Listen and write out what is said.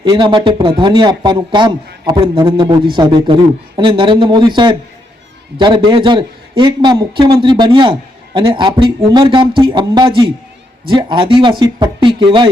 એના માટે પ્રાધાન્ય આપવાનું કામ આપણે નરેન્દ્ર મોદી સાહેબે કર્યું. અને નરેન્દ્ર મોદી સાહેબ જ્યારે 2001માં મુખ્યમંત્રી બન્યા અને આપણી ઉમરગામથી અંબાજી જે આદિવાસી પટ્ટી કહેવાય.